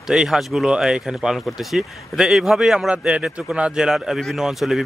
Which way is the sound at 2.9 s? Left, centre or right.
Centre.